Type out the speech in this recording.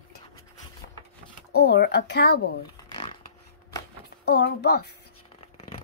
Or a cowboy. Or both.